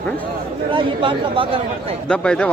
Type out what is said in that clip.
Friends. దెబ్బ అయితే.